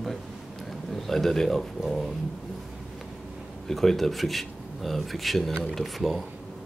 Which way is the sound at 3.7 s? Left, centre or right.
Centre.